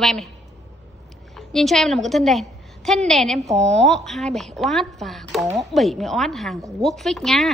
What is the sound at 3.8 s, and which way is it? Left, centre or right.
A woman's voice, centre.